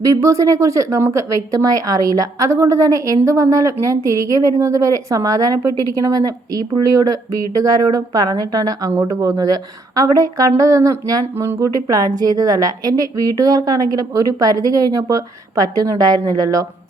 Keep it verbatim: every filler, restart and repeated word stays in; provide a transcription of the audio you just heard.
Big ബോസിനെ കുറിച്ച് നമുക്ക് വ്യക്തമായി അറിയില്ല. അതുകൊണ്ട് തന്നെ എന്തു വന്നാലും ഞാൻ തിരികെ വരുന്നത് വരെ സമാധാനപ്പെട്ടിരിക്കണമെന്ന് ഈ പുള്ളിയോട് വീട്ടുകാരോടും പറഞ്ഞിട്ടാണ് അങ്ങോട്ട് പോകുന്നത്. അവിടെ കണ്ടതൊന്നും ഞാൻ മുൻകൂട്ടി പ്ലാൻ ചെയ്തതല്ല. എന്റെ വീട്ടുകാർക്കാണെങ്കിലും ഒരു പരിധി കഴിഞ്ഞപ്പോൾ പറ്റുന്നുണ്ടായിരുന്നില്ലല്ലോ.